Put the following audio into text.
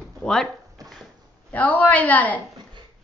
What? Don't worry about it.